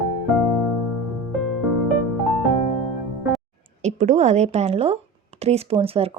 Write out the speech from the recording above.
ఇప్పుడు అదే ప్యాన్లో 3 స్పూన్స్ వరకు